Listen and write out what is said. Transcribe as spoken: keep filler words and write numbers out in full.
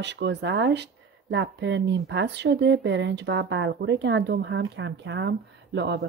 گذشت، لپه نیم پز شده، برنج و بلغور گندم هم کم کم لعاب.